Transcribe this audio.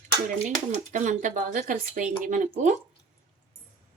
చూడండి, ఇంకా మొత్తం అంతా బాగా కలిసిపోయింది మనకు.